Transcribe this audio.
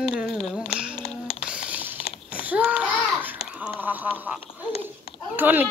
Gonna.